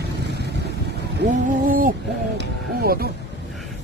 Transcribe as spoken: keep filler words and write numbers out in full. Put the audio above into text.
Uh, uh, uh, uh, aduh.